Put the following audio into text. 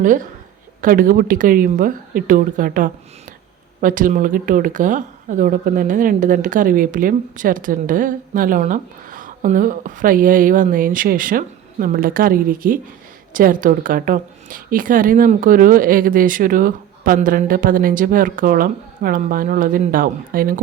നമ്മൾ കടുക് പൊട്ടിക്കഴിയുമ്പോൾ ഇട്ട് കൊടുക്കുക കേട്ടോ. വറ്റൽമുളക് ഇട്ട് കൊടുക്കുക. അതോടൊപ്പം തന്നെ 2 തണ്ട് കറിവേപ്പിലയും ചേർത്തിട്ടുണ്ട്. നല്ലോണം ഒന്ന് ഫ്രൈ ആയി വന്നതിന് ശേഷം നമ്മളുടെ കറിയിലേക്ക് ചേർത്ത് കൊടുക്കുക കേട്ടോ. ഈ കറി നമുക്കൊരു ഏകദേശം ഒരു 12-15 പേർക്കോളം വിളമ്പാനുള്ളതുണ്ടാവും. അതിന്.